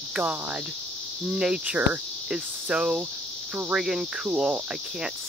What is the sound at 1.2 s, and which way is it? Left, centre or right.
Cricket, centre.